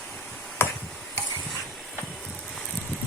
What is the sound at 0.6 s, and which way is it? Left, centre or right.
Tick-tock, left.